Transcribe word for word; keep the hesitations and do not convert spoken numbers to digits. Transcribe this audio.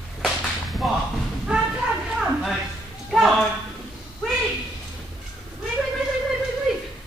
Come, come, come. Nice. Go. Come on. Wait. Wait, wait, wait, wait, wait, wait, wait.